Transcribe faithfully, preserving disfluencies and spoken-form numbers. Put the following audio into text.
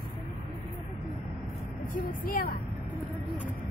Почему слева?